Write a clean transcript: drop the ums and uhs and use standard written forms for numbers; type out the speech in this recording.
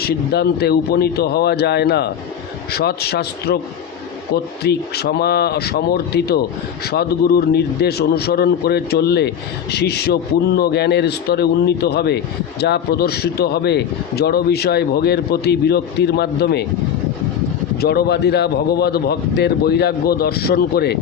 সিদ্ধান্তে উপনীত হওয়া যায় না। সৎশাস্ত্র কর্তৃক সমর্থিত সদ্গুরুর নির্দেশ অনুসরণ করে চললে শিষ্য পূর্ণ জ্ঞানের স্তরে উন্নীত হবে, যা প্রদর্শিত হবে জড় বিষয় ভোগের প্রতি বিরক্তির মাধ্যমে। জড়বাদীরা ভগবত ভক্তের বৈরাগ্য দর্শন করে।